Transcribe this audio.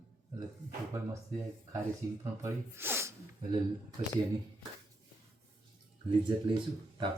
એટલે ચોખાઈ મસ્ત થઈ જાય. ખારી સિંગ પણ પડી, એટલે પછી એની લિજ્જત લઈશું. તાપ.